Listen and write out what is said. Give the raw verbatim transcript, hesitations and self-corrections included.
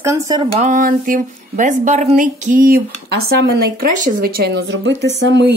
Консервантів, без барвників. А саме найкраще, звичайно, зробити самий.